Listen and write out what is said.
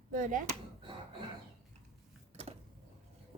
Böyle.